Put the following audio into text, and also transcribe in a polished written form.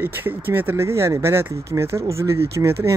2 metrligi, ya'ni balandligi 2 metr, uzunligi 2 metr.